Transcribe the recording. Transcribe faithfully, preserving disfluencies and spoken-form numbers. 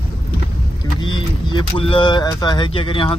क्योंकि ये पुल ऐसा है कि अगर यहाँ।